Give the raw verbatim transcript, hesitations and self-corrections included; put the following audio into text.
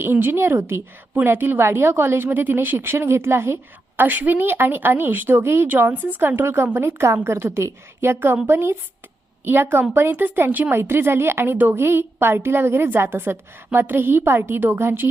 Engineer होती. पुण्यातील वाडिया कॉलेजमध्ये तिने शिक्षण घेतलं आहे. अश्विनी आणि अनिश दोघेही जॉन्सन्स कंट्रोल कंपनीत काम करत होते. या कंपनीत या कंपनीतच त्यांची मैत्री झाली आणि दोघेही पार्टीला वगैरे जात असत. मात्र ही पार्टी दोघांची.